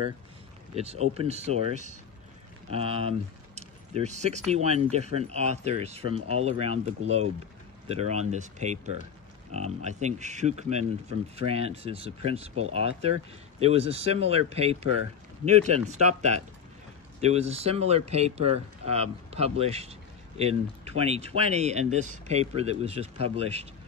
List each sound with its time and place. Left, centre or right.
0.7 s speech: centre